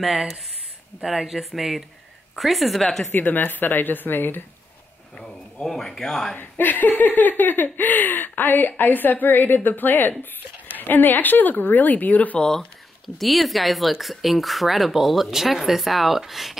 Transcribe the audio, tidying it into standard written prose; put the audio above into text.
Mess that I just made. Chris is about to see the mess that I just made. Oh my God. I separated the plants and they actually look really beautiful. These guys look incredible. Look, check this out.